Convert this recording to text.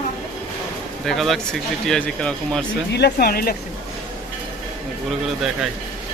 দেখা যাক 6G TIG কিরকম আসছে। Relax relax. ঘুরে ঘুরে দেখাই।